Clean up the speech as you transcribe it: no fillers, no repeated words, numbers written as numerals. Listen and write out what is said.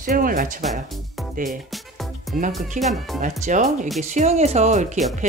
수형을 맞춰봐요. 네, 웬만큼 키가 맞죠? 여기 수형에서 이렇게 옆에.